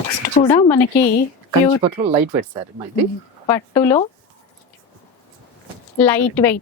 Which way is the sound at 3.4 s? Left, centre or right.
Centre.